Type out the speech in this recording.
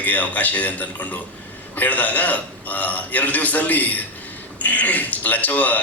ಅವಕಾಶ ಇದೆ ಅಂತ ಅಂದ್ಕೊಂಡು ಹೇಳಿದಾಗ 2 ದಿವಸದಲ್ಲಿ ಲಚ್ಚವ್ವ.